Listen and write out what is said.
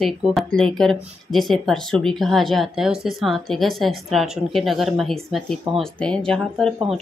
को हाथ लेकर, जिसे परशु भी कहा जाता है, उसे साथ लेकर सहस्त्रार्जुन के नगर महिष्मती पहुंचते हैं, जहां पर पहुंच।